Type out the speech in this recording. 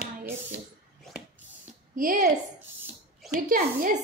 Yes, yes. Yes. You can. Yes.